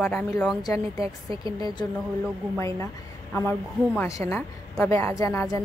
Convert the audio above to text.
আর আমি লং জার্নিতে এক সেকেন্ডের জন্য হলেও ঘুমাই না, আমার ঘুম আসে না। তবে আজান।